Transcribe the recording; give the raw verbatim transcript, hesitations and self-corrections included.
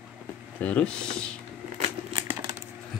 Terus.